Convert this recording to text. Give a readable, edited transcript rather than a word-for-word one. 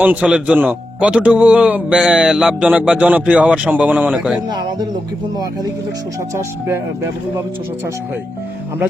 অঞ্চলের জন্য কতটুকু লাভজনক বা জনপ্রিয় হওয়ার সম্ভাবনা মনে করেন? আমাদের লক্ষ্মীপুর নোয়াখালী কিন্তু শসা চাষ ব্যবহুলভাবে শসা চাষ হয়। আমরা।